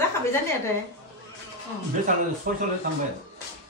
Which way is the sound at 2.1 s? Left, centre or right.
Right.